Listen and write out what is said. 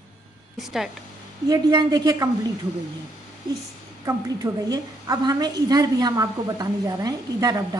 Start. ये design देखिए complete हो गई है, इस कंप्लीट हो गई है। अब हमें इधर भी हम आपको बताने जा रहे हैं, इधर अब।